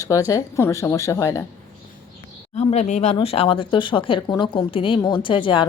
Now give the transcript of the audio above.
করা যায়, কোনো সমস্যা হয় না। আমরা মেয়ে মানুষ, আমাদের তো শখের কোনো কমতি নেই, মন চায় যে আরও।